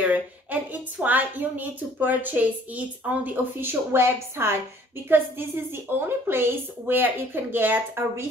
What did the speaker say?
And it's why you need to purchase it on the official website, because this is the only place where you can get a